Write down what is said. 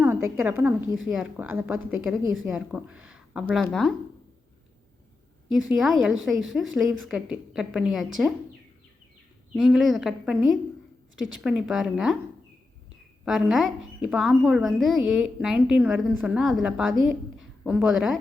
நம்ம தைக்கிறப்ப நமக்கு ஈஸியாக இருக்கும். அதை பார்த்து தைக்கிறதுக்கு ஈஸியாக இருக்கும். அவ்வளோதான். ஈஸியாக L size sleeves cut பண்ணியாச்சு. நீங்களும் இதை கட் பண்ணி ஸ்டிச் பண்ணி பாருங்கள். பாருங்கள், இப்போ ஆம்ஹோல் வந்து 19 வருதுன்னு சொன்னால் அதில் பாதி 9.5.